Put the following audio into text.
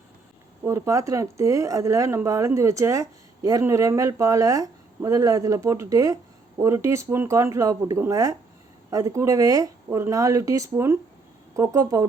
ஒரு பாத்திரம் எடுத்து அதில் நம்ம அளந்து வச்ச 200 ml பாலை முதல்ல அதில் போட்டுட்டு ஒரு டீஸ்பூன் கார்ன்ஃப்ளவர் போட்டுக்கோங்க. அது கூடவே ஒரு 4 டீஸ்பூன் கொக்கோ பவுடர்.